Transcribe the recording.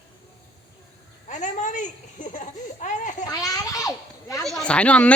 സാനു അന്ന്.